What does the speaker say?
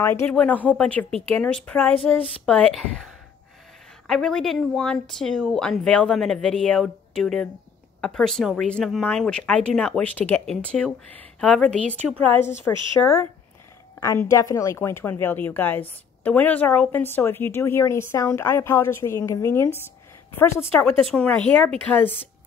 I did win a whole bunch of beginner's prizes, but I really didn't want to unveil them in a video due to a personal reason of mine, which I do not wish to get into. However, these two prizes for sure, I'm definitely going to unveil to you guys. The windows are open, so if you do hear any sound, I apologize for the inconvenience. First, let's start with this one right here because